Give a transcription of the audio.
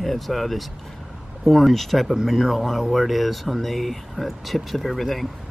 Has this orange type of mineral, I don't know what it is, on the tips of everything.